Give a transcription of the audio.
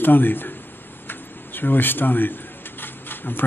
Stunning. It's really stunning. I'm